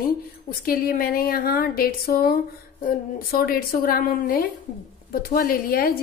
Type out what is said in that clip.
उसके लिए मैंने यहाँ 100-150 ग्राम हमने बथुआ ले लिया है।